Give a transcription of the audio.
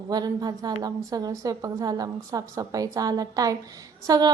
वरण भात झाला, मग सगळं स्वयंपाक झाला, मग साफसफाईचा आला टाईम सगळं.